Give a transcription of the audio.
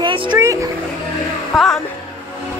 Street.